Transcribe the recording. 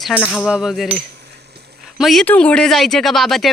छान हवा वगैरे. मग इथून घोडे जायचे का बाबा त्या?